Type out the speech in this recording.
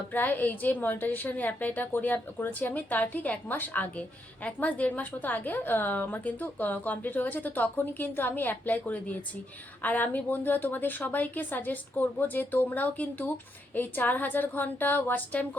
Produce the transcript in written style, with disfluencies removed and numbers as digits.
প্রায় এই যে মনিটাইজেশনের অ্যাপ্লাইটা করেছি আমি, তার ঠিক এক মাস আগে, এক মাস দেড় মাস মতো আগে আমার কিন্তু কমপ্লিট হয়ে গেছে। তো তখনই কিন্তু আমি অ্যাপ্লাই করে দিয়েছি। আর আমি বন্ধুরা তোমাদের সবাইকে সাজেস্ট করব যে তোমরাও কিন্তু এই 4000 ঘন্টা ওয়াচ টাইম।